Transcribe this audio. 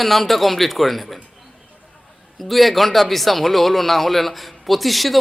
নামটা কমপ্লিট করে নেবেন। 2-1 ঘন্টা বিশ্রাম হলো হলো, না হলে না। প্রতিষ্ঠিত।